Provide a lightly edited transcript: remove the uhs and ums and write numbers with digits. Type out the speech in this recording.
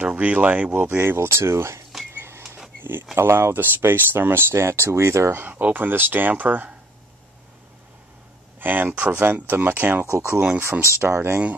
The relay will be able to allow the space thermostat to either open this damper and prevent the mechanical cooling from starting,